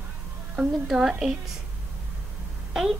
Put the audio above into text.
On the dot, it's 8.